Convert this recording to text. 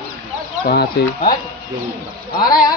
कहाँ से?